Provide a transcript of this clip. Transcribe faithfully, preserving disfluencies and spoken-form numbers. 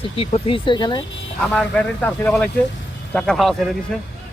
কি কি ক্ষতি হয়েছে এখানে? আমার ব্যাটারি তার ছিঁড়ে ফেলাইছে, চাকার হাওয়া ছেড়ে দিছে।